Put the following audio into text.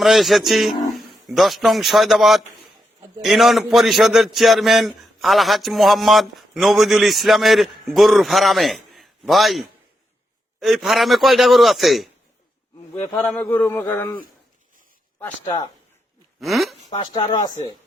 আমরা এসেছি 10 নং সয়দাবাদ ইউনিয়ন পরিষদের চেয়ারম্যান আলহাজ মোহাম্মদ নবিদুল ইসলামের গরুর ফার্মে। ভাই, এই ফার্মে কয়টা গরু আছে? ফার্মে গরু মনে করেন পাঁচটা। হুম? পাঁচটা আরো আছে।